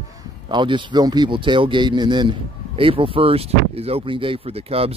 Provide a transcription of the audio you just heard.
I'll just film people tailgating, and then April 1st is opening day for the Cubs.